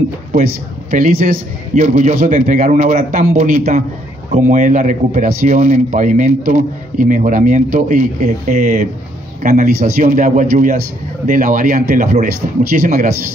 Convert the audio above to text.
Pues felices y orgullosos de entregar una obra tan bonita como es la recuperación en pavimento y mejoramiento y canalización de aguas lluvias de la variante La Floresta. Muchísimas gracias.